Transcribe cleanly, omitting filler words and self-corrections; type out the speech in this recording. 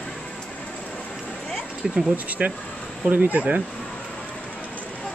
てっちゃんこっち来て。これ見てて。